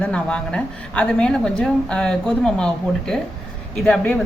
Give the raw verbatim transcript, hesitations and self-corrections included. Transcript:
தான் நான் வாங்கினேன். அது மேலே கொஞ்சம் கோதுமை மாவு போட்டுட்டு இதை அப்படியே வந்து.